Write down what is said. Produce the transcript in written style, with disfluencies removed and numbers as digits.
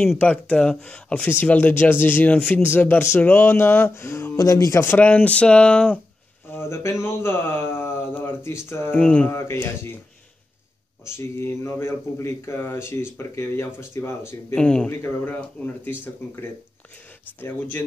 Impacte el Festival de Jazz de Girona fins a Barcelona, una mica a França? Depèn molt de l'artista que hi hagi. O sigui, no ve el públic així perquè hi ha un festival, o sigui, ve el públic a veure un artista concret. Hi ha hagut gent.